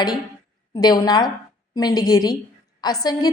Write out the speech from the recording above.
Devnal, Mendgeri, Asangi.